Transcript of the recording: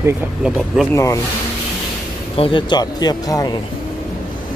นี่ครับระบบรถนอน เขาจะจอดเทียบข้าง